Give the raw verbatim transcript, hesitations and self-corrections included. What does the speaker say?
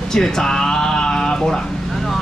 这个查某人。